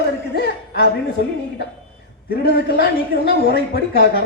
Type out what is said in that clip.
இருக்குது அப்படின்னு சொல்லி நீக்கிட்டான். திருடனுக்கெல்லாம் நீக்கணும்னா முறைப்படி.